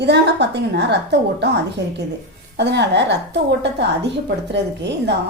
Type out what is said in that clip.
இதனால் பார்த்தீங்கன்னா ரத்த ஓட்டம் அதிகரிக்குது. அதனால் ரத்த ஓட்டத்தை அதிகப்படுத்துறதுக்கு இந்த